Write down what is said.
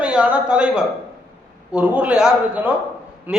நேர்மையான தலைவர். ஒரு ஊர்ல யார் இருக்கணும்?